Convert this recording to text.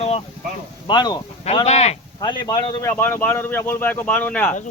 92, 92, ખાલી 92 રૂપિયા, 92, 92 રૂપિયા બોલ ભાઈ, 92 ને.